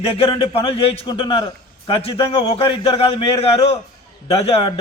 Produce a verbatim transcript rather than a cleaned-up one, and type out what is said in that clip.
దగ్గరుండి పనులు చేయించుకుంటున్నారు. ఖచ్చితంగా ఒకరిద్దరు కాదు మేయర్ గారు, డజ.